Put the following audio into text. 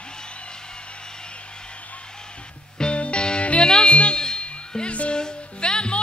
The announcement is Van.